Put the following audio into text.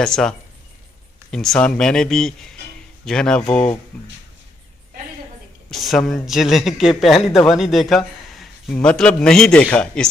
ऐसा इंसान मैंने भी जो है ना वो समझ लें कि पहली दफ़ा नहीं देखा, मतलब नहीं देखा। इस।